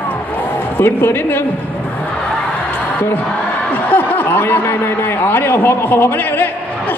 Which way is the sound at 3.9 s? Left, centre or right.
Left.